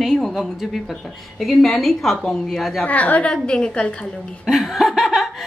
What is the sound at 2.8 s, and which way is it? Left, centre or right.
A woman's voice, left.